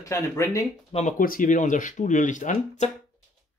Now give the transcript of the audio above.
Kleine Branding. Machen wir kurz hier wieder unser Studiolicht an. Zack.